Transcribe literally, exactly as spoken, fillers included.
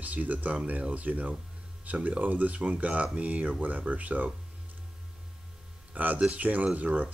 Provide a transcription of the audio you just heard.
See the thumbnails, you know. Somebody, oh, this one got me or whatever. So uh, this channel is a